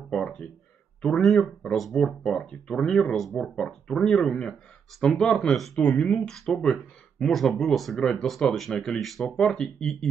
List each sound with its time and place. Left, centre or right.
0.1 s speech: centre